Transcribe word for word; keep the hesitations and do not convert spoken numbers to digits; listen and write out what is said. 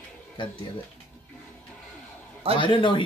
God damn it. Oh, I didn't know he.